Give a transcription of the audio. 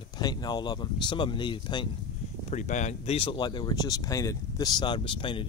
Painting all of them. Some of them needed painting pretty bad. These look like they were just painted. This side was painted.